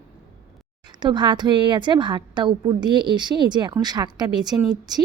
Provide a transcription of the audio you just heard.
তো ভাত হয়ে গেছে, ভাতটা উপর দিয়ে এসে এই যে এখন শাকটা বেছে নিচ্ছি।